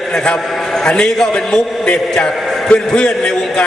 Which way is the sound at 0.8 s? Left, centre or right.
Centre.